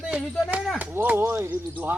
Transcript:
એવી તો નહીં ને? ઓ ઓ, એ લીધું. હા.